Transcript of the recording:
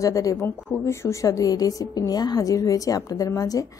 মজাদার এবং খুবই সুস্বাদু এই রেসিপি নিয়ে হাজির হয়েছি আপনাদের মাঝে।